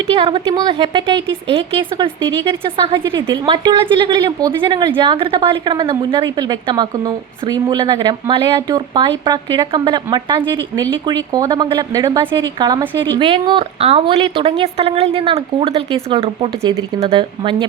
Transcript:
163 hepatitis A കേസുകൾ സ്ഥിരീകരിച്ച സാഹചര്യത്തിൽ മറ്റുള്ള ജില്ലകളിലും പൊതുജനങ്ങൾ ജാഗ്രത പാലിക്കണമെന്ന് മുന്നറിയിപ്പിൽ വ്യക്തമാക്കുന്നു. ശ്രീമൂലനഗരം, മലയാറ്റൂർ, പായിപ്ര, കിഴക്കമ്പലം, മട്ടാഞ്ചേരി, നെല്ലിക്കുഴി, കോതമംഗലം, നെടുമ്പാശ്ശേരി, കളമശ്ശേരി, വേങ്ങൂർ, ആവോലി തുടങ്ങിയ സ്ഥലങ്ങളിൽ നിന്നാണ് കൂടുതൽ കേസുകൾ റിപ്പോർട്ട് ചെയ്തിരിക്കുന്നത്.